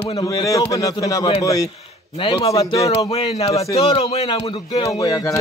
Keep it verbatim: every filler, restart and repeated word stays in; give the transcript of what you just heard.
Tubeere ffena ffena ababoyi. Naye mwe Abatoro mwena, Abatoro mwena mundugeyo mwije.